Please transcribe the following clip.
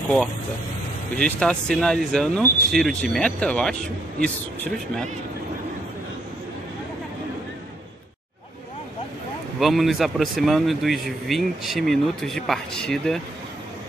Corta. O juiz está sinalizando tiro de meta, eu acho. Isso, tiro de meta. Vamos nos aproximando dos 20 minutos de partida.